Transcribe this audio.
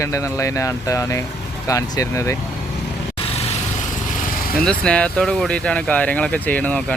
ഉണ്ടെന്നുള്ളതിനാണ് കേട്ടോ അവന് കാണിച്ചു തരുന്നത്. എന്ത് സ്നേഹത്തോട് കൂടിയിട്ടാണ് കാര്യങ്ങളൊക്കെ ചെയ്യണത് നോക്കാൻ.